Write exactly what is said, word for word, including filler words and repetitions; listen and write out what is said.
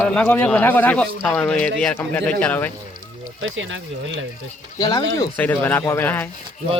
નાખો નાખો નાખો. ખાવાનું એ તૈયાર કમ્પ્લીટ અત્યારે હવે. પછી નાખજો હલાવી પછી. તેલ આવી ગયું. શૈલેષભાઈ નાખવા બેના.